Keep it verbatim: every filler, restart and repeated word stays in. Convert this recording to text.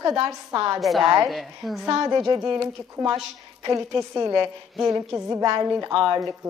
Kadar sadeler. Sade. Sadece diyelim ki kumaş kalitesiyle, diyelim ki ziberlin ağırlıklı.